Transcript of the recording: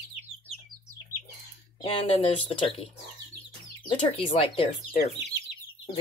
And then there's the turkey. The turkeys like their